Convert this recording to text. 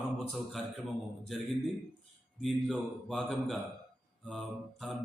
ప్రారంభోత్సవ కార్యక్రమము జరిగింది. దీనిలో భాగంగా.